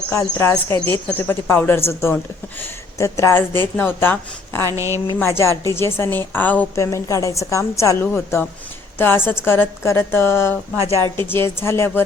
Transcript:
काल त्रास काही देत नव्हते, पण ते पावडरचं तोंड तर त्रास देत नव्हता. आणि मी माझ्या RTGS आणि आहो पेमेंट काढायचं काम चालू होतं. तर असंच करत करत माझ्या RTGS झाल्यावर.